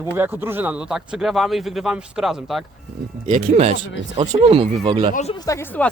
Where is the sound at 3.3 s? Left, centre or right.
Right.